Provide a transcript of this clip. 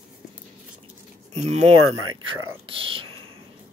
More Mike Trouts.